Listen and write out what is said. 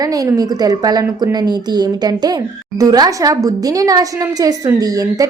నేను మీకు తెలపాలనుకున్న నీతి ఏమిటంటే, దురాశ బుద్ధిని నాశనం చేస్తుంది. ఎంత.